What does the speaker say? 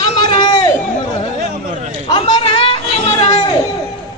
अमर है, अमर है, अमर है।